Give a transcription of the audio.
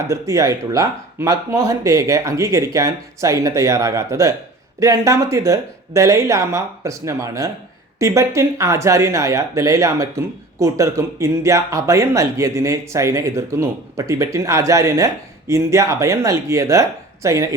അതിർത്തിയായിട്ടുള്ള McMahon രേഖ അംഗീകരിക്കാൻ China തയ്യാറാകാത്തത്. രണ്ടാമത്തേത് Dalai Lama പ്രശ്നമാണ്. ടിബറ്റൻ ആചാര്യനായ ദലൈലാമയ്ക്കും കൂട്ടർക്കും ഇന്ത്യ അഭയം നൽകിയതിനെ ചൈന എതിർക്കുന്നു. ഇപ്പൊ ടിബറ്റൻ ആചാര്യന് ഇന്ത്യ അഭയം നൽകിയത് ചൈന